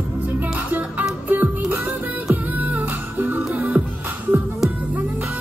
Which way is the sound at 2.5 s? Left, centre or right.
Right.